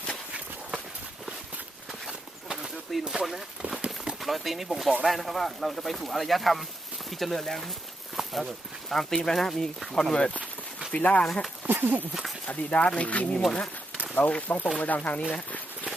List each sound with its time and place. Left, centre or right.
1.9 s a sound: centre
4.2 s speech: centre
10.9 s speech: left
11.6 s a sound: right
12.5 s speech: left
13.3 s speech: centre
14.2 s speech: left